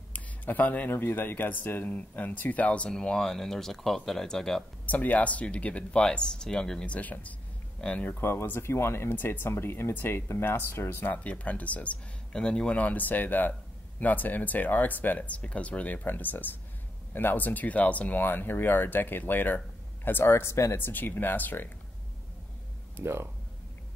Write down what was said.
I found an interview that you guys did in 2001, and there's a quote that I dug up. Somebody asked you to give advice to younger musicians, and your quote was, "If you want to imitate somebody, imitate the masters, not the apprentices." And then you went on to say that not to imitate RX Bandits because we're the apprentices. And that was in 2001. Here we are a decade later. Has RX Bandits achieved mastery? No.